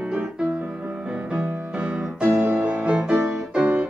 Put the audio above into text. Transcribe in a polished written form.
(no speech)